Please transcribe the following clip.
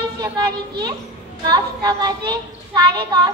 সে বাড়ি গিয়ে 10টা বাজে, 10:30।